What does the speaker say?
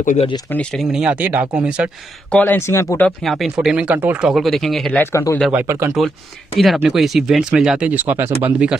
कोई भी adjustment steering में नहीं आती है। Dark chrome insert, call and sing and put up, यहाँ पे infotainment control, toggle को देखेंगे, हेडलाइट्स कंट्रोल, इधर वाइपर कंट्रोल, इधर अपने को एसी वेंट्स मिल जाते हैं जिसको आप ऐसा बंद भी कर।